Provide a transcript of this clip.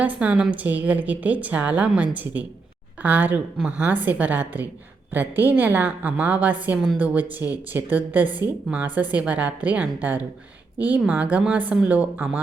స్నానం చేయగలిగితే చాలా మంచిది. 6. మహాశివరాత్రి. ప్రతీ నెల అమావాస్య ముందు వచ్చే చతుర్దశి మాస శివరాత్రి అంటారు. ఈ మాఘమాసంలో.